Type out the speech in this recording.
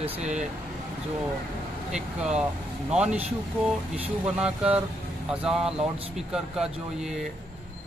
जैसे जो एक नॉन इशू को इशू बनाकर अज़ां लाउड स्पीकर का जो ये।